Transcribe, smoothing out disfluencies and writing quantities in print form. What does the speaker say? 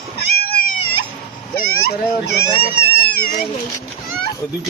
দেন ভিতরে। ওই দুটো।